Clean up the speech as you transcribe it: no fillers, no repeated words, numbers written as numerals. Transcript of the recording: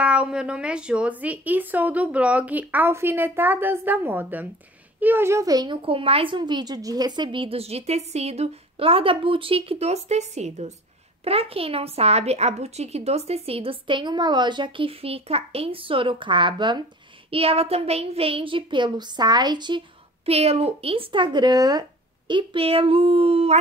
Meu nome é Josi e sou do blog Alfinetadas da Moda. E hoje eu venho com mais um vídeo de recebidos de tecido lá da Boutique dos Tecidos. Pra quem não sabe, a Boutique dos Tecidos tem uma loja que fica em Sorocaba e ela também vende pelo site, pelo Instagram e pelo